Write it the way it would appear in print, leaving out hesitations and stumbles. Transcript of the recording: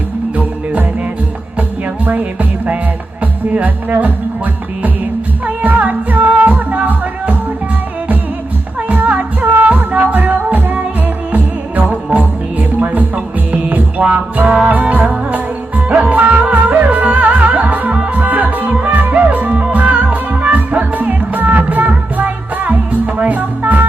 หนุ่มเนื้อแน่น ยังไม่มีแฟน เชื่อนะคนดี พยอดชูน้องรู้ได้ดีพยอดชูน้องรู้ได้ดี น้องมองพี่มันต้องมีความหมาย ความรักไวไฟ ทำไม ตบตา